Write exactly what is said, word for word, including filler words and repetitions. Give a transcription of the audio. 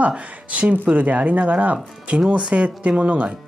シンプルでありながら機能性っていうものが。